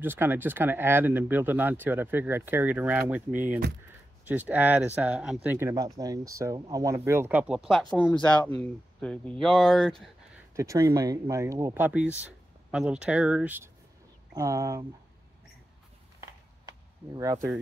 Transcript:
Just kind of adding and building onto it. I figured I'd carry it around with me and just add as I'm thinking about things. So I want to build a couple of platforms out in the yard to train my little puppies, my little terrors. They were out there.